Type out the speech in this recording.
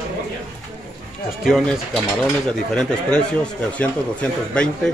Ostiones, camarones de diferentes precios, de 200, 220.